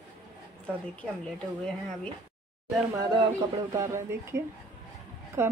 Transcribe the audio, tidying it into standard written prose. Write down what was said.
तो देखिए हम लेटे हुए हैं अभी। इधर माधव आप कपड़े उतार रहे हैं, देखिए।